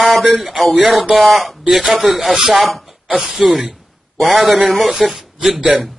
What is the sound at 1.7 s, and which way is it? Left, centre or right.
Speech, centre.